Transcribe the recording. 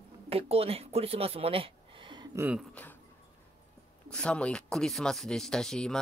結構ね、クリスマスもね、うん、寒いクリスマスでしたし、ま